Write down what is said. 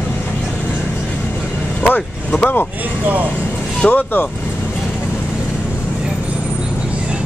Hoy, nos vemos. Mucho gusto.